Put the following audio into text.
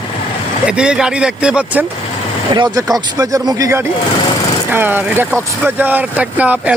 এদিকে গাড়ি দেখতে পাচ্ছেন, এটা হচ্ছে কক্সবাজারমুখী গাড়ি। আর এটা কক্সবাজার টেকনাফ।